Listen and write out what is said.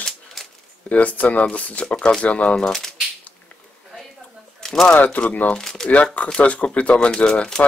Jest cena dosyć okazjonalna. No ale trudno. Jak ktoś kupi, to będzie fajnie.